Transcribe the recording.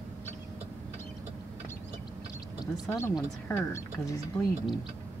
This other one's hurt because he's bleeding.